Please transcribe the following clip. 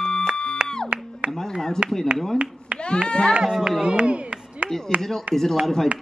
Am I allowed to play another one? Yes. Can I play another one? Is it allowed if I